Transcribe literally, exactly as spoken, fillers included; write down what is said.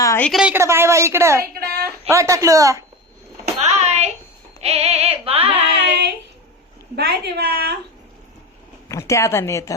हा, इकडे इकडे, बाय बाय इकडं. ओ टकलू. बाय ए ए बाय. बाय देवा. ते आता नाही येतात.